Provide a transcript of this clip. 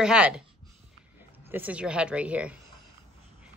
Your head. This is your head right here.